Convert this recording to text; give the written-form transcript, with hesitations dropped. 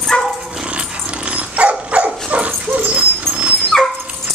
(no speech)